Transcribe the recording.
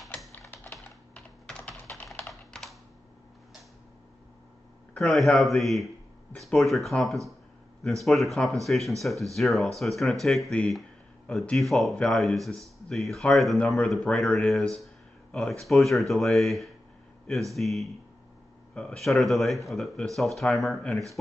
I currently have the exposure compensation set to 0, so it's going to take the default values. It's the higher the number, the brighter it is. Exposure delay is the shutter delay of the self timer, and